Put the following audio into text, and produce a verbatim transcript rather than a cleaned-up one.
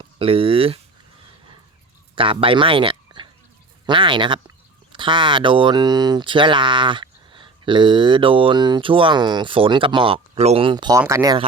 หรือ กาบใบไหม้เนี่ย ง่ายนะครับ ถ้าโดนเชื้อรา หรือโดนช่วงฝนกับหมอกลงพร้อมกันเนี่ยนะครับ